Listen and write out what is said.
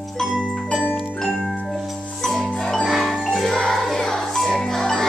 Circle left, duo, duo, circle.